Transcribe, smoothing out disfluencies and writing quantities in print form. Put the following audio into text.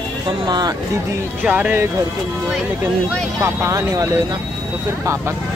मम्मा, दीदी जा रहे हैं घर के लिए, लेकिन पापा आने वाले हैं ना, तो फिर पापा।